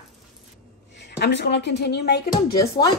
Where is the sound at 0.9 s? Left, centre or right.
Left.